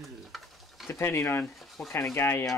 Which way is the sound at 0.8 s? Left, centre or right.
Left.